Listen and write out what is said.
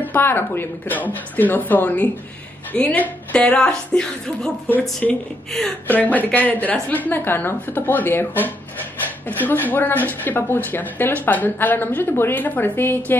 Πάρα πολύ μικρό στην οθόνη. Είναι τεράστιο το παπούτσι. Πραγματικά είναι τεράστιο. Αλλά τι να κάνω, αυτό το πόδι έχω. Ευτυχώς που μπορώ να βρίσκω και παπούτσια. Τέλος πάντων, αλλά νομίζω ότι μπορεί να φορεθεί και.